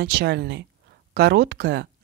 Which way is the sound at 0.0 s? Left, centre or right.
Right.